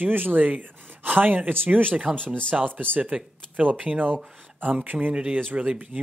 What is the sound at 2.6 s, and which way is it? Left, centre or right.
Speech, right.